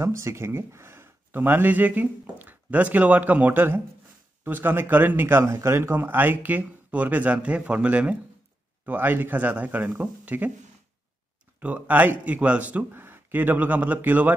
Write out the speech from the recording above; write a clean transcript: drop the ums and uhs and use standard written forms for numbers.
हम सीखेंगे। तो मान लीजिए कि 10 किलोवाट का मोटर है, तो उसका हमें करंट निकालना है। करंट को हम आई के तौर पे जानते हैं फॉर्मूले में, तो आई लिखा जाता है करंट को, ठीक है। तो I equals to KW का मतलब किलोवाट।